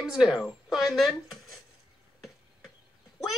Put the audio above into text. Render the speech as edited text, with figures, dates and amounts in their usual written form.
Now. Fine then.